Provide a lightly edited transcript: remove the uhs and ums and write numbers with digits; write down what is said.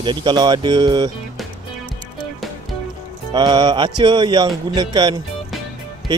Jadi kalau ada archer yang gunakan.